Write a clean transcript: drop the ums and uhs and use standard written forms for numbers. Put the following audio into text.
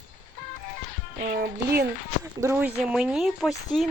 Блін, друзі, мені постійно.